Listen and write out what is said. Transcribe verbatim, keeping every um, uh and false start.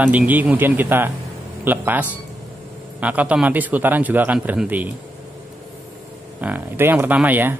Tinggi kemudian kita lepas, maka otomatis putaran juga akan berhenti. Nah, itu yang pertama ya.